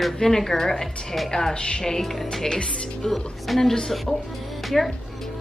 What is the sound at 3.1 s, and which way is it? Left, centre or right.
Speech, centre.